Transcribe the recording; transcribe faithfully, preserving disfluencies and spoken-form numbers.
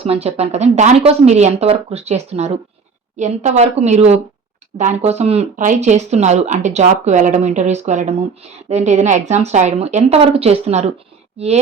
అని చెప్పాను కదండి. దానికోసం మీరు ఎంతవరకు కృషి చేస్తున్నారు, ఎంతవరకు మీరు దానికోసం ట్రై చేస్తున్నారు, అంటే జాబ్కి వెళ్ళడము, ఇంటర్వ్యూస్కి వెళ్ళడము, లేదంటే ఏదైనా ఎగ్జామ్స్ రాయడము ఎంతవరకు చేస్తున్నారు, ఏ.